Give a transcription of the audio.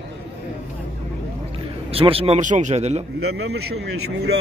واش ما مرشومش هذا؟ لا. لا ما مرشومينش. مولا.